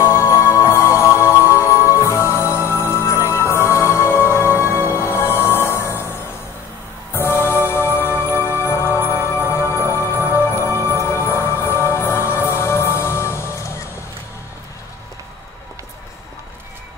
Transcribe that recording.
(no speech)